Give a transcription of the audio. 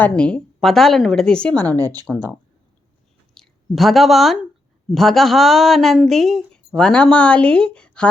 పదాలను విడదీసి మనం నేర్చుకుందాం. భగవాన్ భగహానంది వనమాలి.